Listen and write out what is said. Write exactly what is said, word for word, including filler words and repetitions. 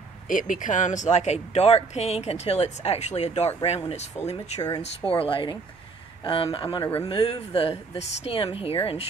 It becomes like a dark pink until it's actually a dark brown when it's fully mature and sporulating. Um, I'm gonna remove the, the stem here and show.